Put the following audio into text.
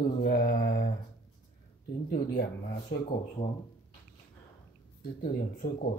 Tính từ điểm xuôi cổ xuống, tính từ điểm xuôi cổ.